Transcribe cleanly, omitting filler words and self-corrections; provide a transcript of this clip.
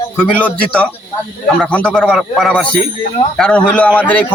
খুবই লজ্জিত আমরা খন্দকার পাড়াবাসী। কারণ হইলো আমাদের এই।